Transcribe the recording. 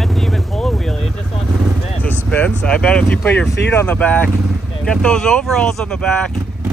Even pull a wheelie, it just wants to spin. Just spins? I bet if you put your feet on the back, get those overalls on the back.